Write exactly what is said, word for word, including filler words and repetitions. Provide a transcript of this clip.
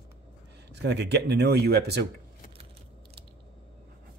It's kind of like a getting to know you episode.